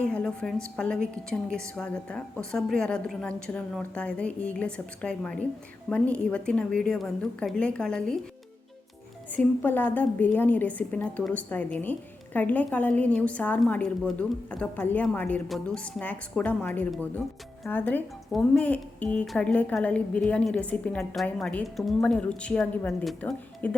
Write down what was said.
Hello friends, Pallavi ಕಿಚನ್ಗೆ ಸ್ವಾಗತ. ಹೊಸಬ್ರು ಯಾರಾದರೂ ನನ್ನ ಚಾನಲ್ ನೋಡ್ತಾ ಇದ್ದರೆ ಈಗಲೇ ಸಬ್ಸ್ಕ್ರೈಬ್ ಮಾಡಿ. ಬನ್ನಿ, ಇವತ್ತಿನ ವಿಡಿಯೋ ಬಂದು ಕಡಲೆಕಾಳಲ್ಲಿ ಸಿಂಪಲಾದ ಬಿರಿಯಾನಿ ರೆಸಿಪಿನ ತೋರಿಸ್ತಾ ಇದ್ದೀನಿ. ಕಡಲೆಕಾಳಲ್ಲಿ ನೀವು ಸಾರು ಮಾಡಿರ್ಬೋದು ಅಥವಾ ಪಲ್ಯ ಮಾಡಿರ್ಬೋದು, ಸ್ನ್ಯಾಕ್ಸ್ ಕೂಡ ಮಾಡಿರ್ಬೋದು. ಆದರೆ ಒಮ್ಮೆ ಈ ಕಡಲೆಕಾಳಲ್ಲಿ ಬಿರಿಯಾನಿ ರೆಸಿಪಿನ ಟ್ರೈ ಮಾಡಿ, ತುಂಬಾ ರುಚಿಯಾಗಿ ಬಂದಿತ್ತು.